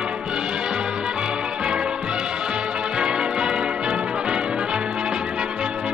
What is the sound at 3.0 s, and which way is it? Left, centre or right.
Change ringing, right.